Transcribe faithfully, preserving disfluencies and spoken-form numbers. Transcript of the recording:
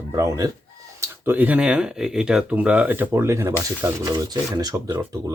ব্রাউনের। তো এখানে এটা তোমরা এটা পড়লে এখানে ভাষিক কাজগুলো রয়েছে, এখানে শব্দের অর্থগুলো।